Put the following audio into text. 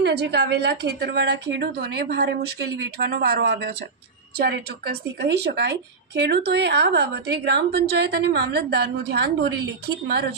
નજીક આવેલા ખેતરવાળા ખેડૂતોને ભારે મુશ્કેલી વેઠવાનો વારો આવ્યો છે. જ્યારે ચોક્કસથી કહી શકાય, ખેડૂતોએ આ બાબતે ગ્રામ પંચાયત અને મામલતદારનું ધ્યાન દોરી લેખિતમાં રજૂ.